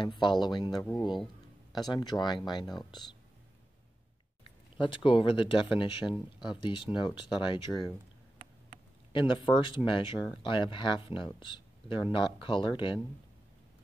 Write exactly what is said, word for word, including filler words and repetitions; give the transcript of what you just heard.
I'm following the rule as I'm drawing my notes. Let's go over the definition of these notes that I drew. In the first measure, I have half notes. They're not colored in.